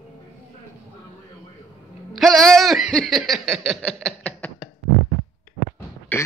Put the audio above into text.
Hello!